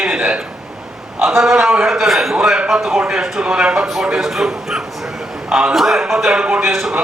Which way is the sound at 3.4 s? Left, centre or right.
Centre.